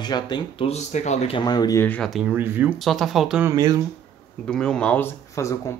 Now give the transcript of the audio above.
Já tem, todos os teclados aqui, a maioria já tem review. Só tá faltando mesmo do meu mouse fazer o